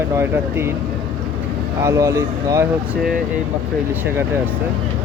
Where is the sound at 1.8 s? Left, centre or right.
Centre.